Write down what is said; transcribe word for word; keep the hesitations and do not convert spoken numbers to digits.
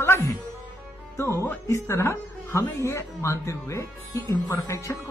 अलग हैं। तो इस तरह हमें ये मानते हुए कि इम्परफेक्शन को।